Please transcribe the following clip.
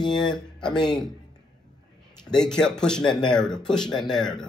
I mean, they kept pushing that narrative, pushing that narrative.